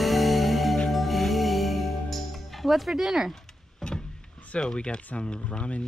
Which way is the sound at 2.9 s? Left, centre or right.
Centre.